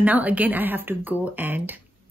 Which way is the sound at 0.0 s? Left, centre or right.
Centre.